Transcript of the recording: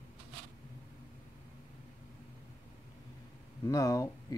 Now